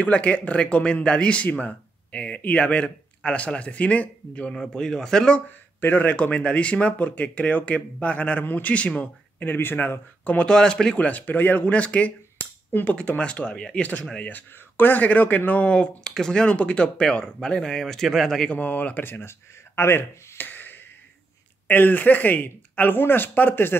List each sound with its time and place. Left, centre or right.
0.0 s speech: left
4.6 s speech: centre
5.8 s speech: left
10.2 s speech: centre
11.1 s speech: left; by 18.5 s centre
18.5 s speech: left